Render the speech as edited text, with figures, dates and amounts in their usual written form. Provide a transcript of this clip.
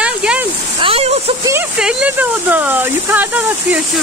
Gel gel. Ay o çok pis. Elleme onu. Yukarıdan akıyor.